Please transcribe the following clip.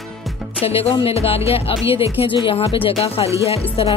छल्ले को हमने लगा लिया। अब ये देखें जो यहाँ पे जगह खाली है, इस तरह।